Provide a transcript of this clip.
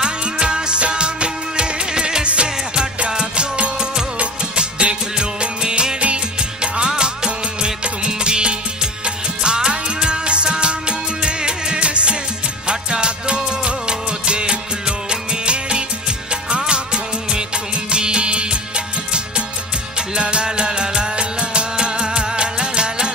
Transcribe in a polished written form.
आईना सामने से हटा दो, देख लो मेरी आंखों में तुम भी। आईना सामने से हटा दो, देख लो मेरी आंखों में तुम भी। ला ला ला ला ला ला ला ला।